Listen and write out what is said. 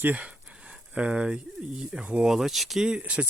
Такі голочки. Ще.